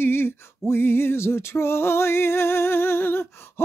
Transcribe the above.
We is a trying.